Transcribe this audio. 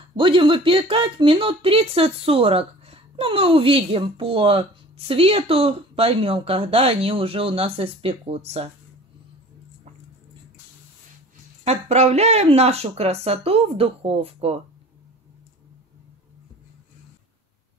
Будем выпекать минут 30-40. Но мы увидим по цвету, поймем, когда они уже у нас испекутся. Отправляем нашу красоту в духовку.